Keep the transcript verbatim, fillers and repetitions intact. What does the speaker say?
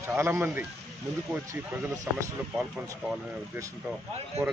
చాలామంది ముందుకు వచ్చి ప్రజల సమస్యలు పాల్పంచుకోవాలనే ఉద్దేశంతో.